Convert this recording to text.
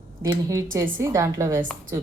దీన్ని హీట్ చేసి దాంట్లో వేసి.